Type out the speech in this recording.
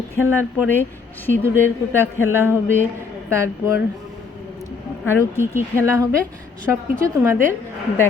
খেলার পরে সিঁদুরের কোটা খেলা হবে, তারপর আরও কি কি খেলা হবে সব কিছু তোমাদের।